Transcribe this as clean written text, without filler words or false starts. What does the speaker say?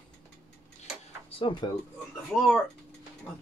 Some fell on the floor.